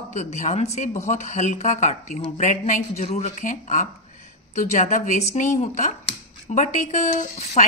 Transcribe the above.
तो ध्यान से बहुत हल्का काटती हूँ। ब्रेड नाइफ जरूर रखें आप, तो ज़्यादा वेस्ट नहीं होता। बट एक